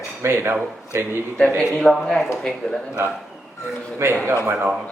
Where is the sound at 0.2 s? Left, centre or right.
Right.